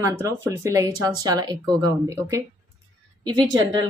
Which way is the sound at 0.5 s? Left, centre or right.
Centre.